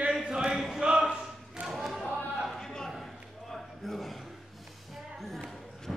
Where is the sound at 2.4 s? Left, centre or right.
Centre.